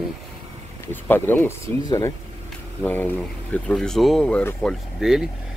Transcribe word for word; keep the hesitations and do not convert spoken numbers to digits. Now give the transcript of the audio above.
Esse padrão cinza, né? No, no retrovisor, o aerofólio dele.